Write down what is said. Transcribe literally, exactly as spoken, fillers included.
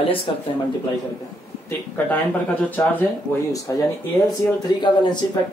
Balance करते हैं multiply करके, तो कटायन पर का जो चार्ज है वही उसका, यानी A L C L three का वैलेंसी।